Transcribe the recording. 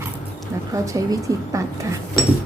แล้วก็ใช้วิธีตัดค่ะ